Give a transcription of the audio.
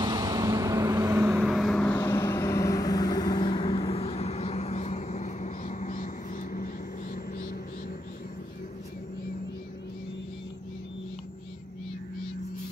(no speech)